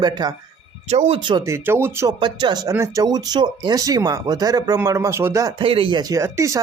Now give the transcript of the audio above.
બેઠા 1400થી 1450 અને 1480માં વધારે પ્રમાણમાં સોદા થઈ રહ્યા છે. અતિ સારા.